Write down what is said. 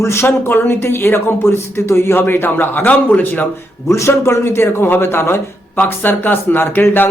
গুলশান কলোনিতেই এরকম পরিস্থিতি তৈরি হবে এটা আমরা আগাম বলেছিলাম। গুলশান কলোনিতে এরকম হবে তা নয়, পার্ক সার্কাস, নারকেলডাঙ্গা।